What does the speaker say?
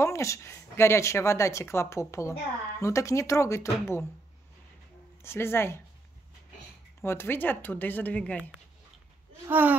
Помнишь, горячая вода текла по полу? Да. Ну так не трогай трубу. Слезай. Вот, выйди оттуда и задвигай.